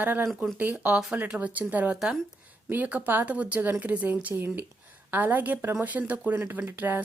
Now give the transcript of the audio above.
మారాలనుకుంటే offer letter వచ్చిన తర్వాత మీ యొక్క పాత ఉద్యోగానికి రిజైన్ చేయండి. అలాగే ప్రమోషన్తో కూడినటువంటి.